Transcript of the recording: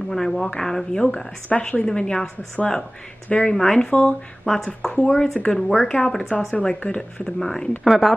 When I walk out of yoga, especially the Vinyasa slow. It's very mindful, lots of core, it's a good workout, but it's also like good for the mind. I'm about